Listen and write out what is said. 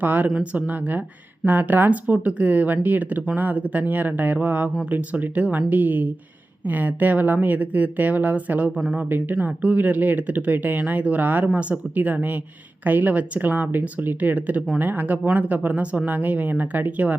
பாருங்கன்னு சொன்னாங்க. நான் டிரான்ஸ்போர்ட்டுக்கு வண்டி எடுத்துகிட்டு போனால் அதுக்கு தனியாக 2000 ரூபா ஆகும் அப்படின்னு சொல்லிட்டு வண்டி தேவையில்லாமல் எதுக்கு தேவையில்லாத செலவு பண்ணணும் அப்படின்ட்டு நான் டூ வீலர்லேயே எடுத்துகிட்டு போயிட்டேன். ஏன்னா இது ஒரு 6 மாத குட்டி தானே, கையில் வச்சுக்கலாம் அப்படின்னு சொல்லிட்டு எடுத்துகிட்டு போனேன். அங்கே போனதுக்கப்புறம் தான் சொன்னாங்க, இவன் என்னை கடிக்க.